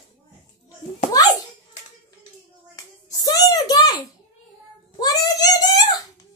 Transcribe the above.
What? Say it again. What did you do?